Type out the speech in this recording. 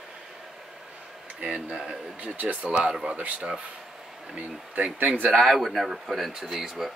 And just a lot of other stuff. I mean, things that I would never put into these, but